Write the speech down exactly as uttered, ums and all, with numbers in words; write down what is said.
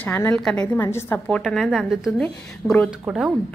ఛానల్కి అనేది మంచి సపోర్ట్ అనేది అందుతుంది, గ్రోత్ కూడా ఉంటుంది.